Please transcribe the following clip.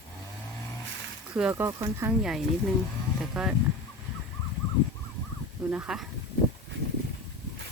เครือก็ค่อนข้างใหญ่นิดนึง แต่ก็ ดูนะคะ